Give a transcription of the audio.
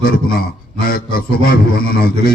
తరపున నా యొక్క శుభాభివందనాలు.